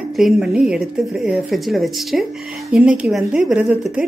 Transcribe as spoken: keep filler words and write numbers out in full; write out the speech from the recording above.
Clean பண்ணி எடுத்து ஃப்ரிட்ஜில் வச்சுட்டு இன்றைக்கி வந்து விரதத்துக்கு.